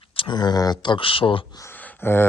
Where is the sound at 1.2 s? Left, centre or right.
Left.